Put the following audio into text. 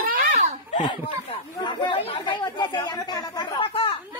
వచ్చేసేయ్.